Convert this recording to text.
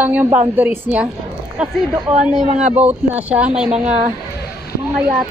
Lang yung boundaries niya. Kasi doon may mga boat na siya, may mga yate.